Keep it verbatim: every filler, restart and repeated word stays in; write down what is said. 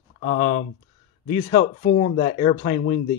Um, these help form that airplane wing that